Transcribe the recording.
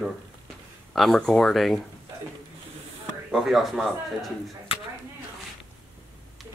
I'm recording. Both of y'all smile. Say cheese.